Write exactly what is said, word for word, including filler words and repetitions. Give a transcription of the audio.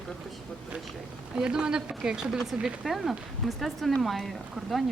Якихось от речей. А я думаю, навпаки, якщо дивитися об'єктивно, мистецтво не має кордонів.